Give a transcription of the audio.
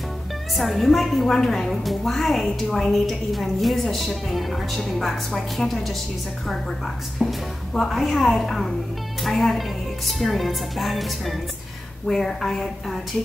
So you might be wondering, why do I need to even use an art shipping box? Why can't I just use a cardboard box? Well, I had a bad experience, where I had taken